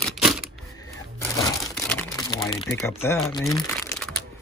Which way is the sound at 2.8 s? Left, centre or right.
Centre.